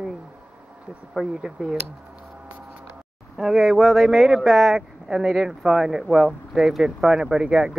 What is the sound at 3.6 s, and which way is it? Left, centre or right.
Speech, centre.